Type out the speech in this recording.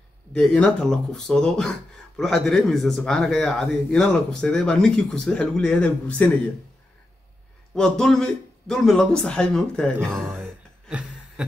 Dee inanta la kufsado, bal waxaad dareemaysaa, subxaanaka yaa cadiim, inan la kufsaday baa ninkii kufsaday waxa lagu leeyahay adaa guursanaya. Waa dulmi, dulmi lagu saxay, maogtahay?